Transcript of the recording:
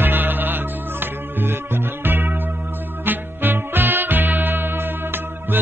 ይርድኣለይ።